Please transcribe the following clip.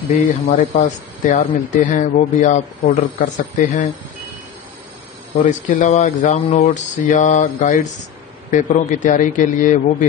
भी हमारे पास तैयार मिलते हैं, वो भी आप ऑर्डर कर सकते हैं। और इसके अलावा एग्ज़ाम नोट्स या गाइड्स पेपरों की तैयारी के लिए वो भी।